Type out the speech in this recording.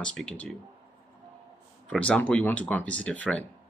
Speaking to you. For example, you want to go and visit a friend.